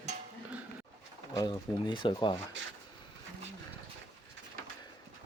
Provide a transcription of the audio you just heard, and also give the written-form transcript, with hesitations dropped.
เออมุมนี้สวยกว่าว่ะ